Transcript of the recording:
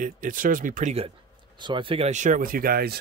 It serves me pretty good. So I figured I'd share it with you guys.